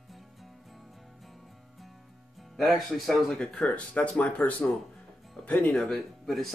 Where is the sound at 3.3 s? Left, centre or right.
Centre; by 5.7 s left.